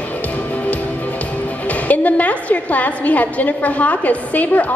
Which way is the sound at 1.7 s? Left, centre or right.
Left.